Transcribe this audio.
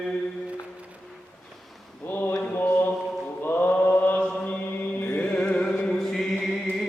Будьмо уважні. Мир усім.